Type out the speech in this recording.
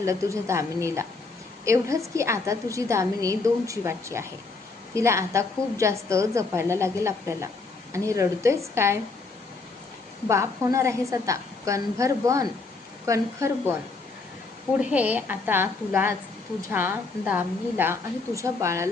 तुझ्या दामिनीला. एवढंच की आता तुझी दामिनी दोन जीवाची आहे. तिला आता खूप जास्त जपायला लागेल आपल्याला. आणि रडतोयस काय? बाप होणार आहेस आता. कणभर बन, कणखर बन. पुढे आता तुलाच, तुझ्या दामिनीला आणि तुझ्या बाळाला.